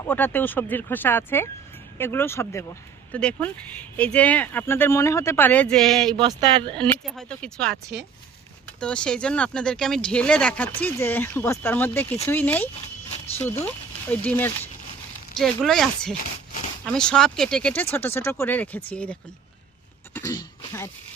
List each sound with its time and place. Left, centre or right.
0.0 s speech: centre
6.1 s speech: centre
6.7 s speech: centre
20.1 s speech: centre